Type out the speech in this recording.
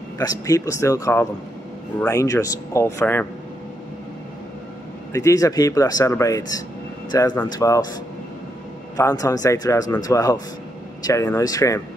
That's people still call them Rangers Old Firm. Like, these are people that celebrate 2012, Valentine's Day 2012, cherry and ice cream.